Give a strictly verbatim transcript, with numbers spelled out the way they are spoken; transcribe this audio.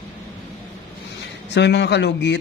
So mga kalugit,